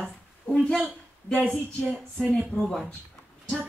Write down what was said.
Un fel de a zice să ne provoace. Așa.